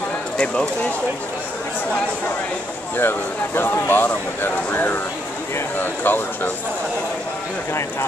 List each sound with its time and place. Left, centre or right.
3.0 s speech: left